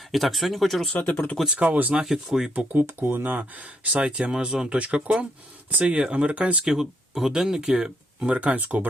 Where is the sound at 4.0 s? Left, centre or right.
Right.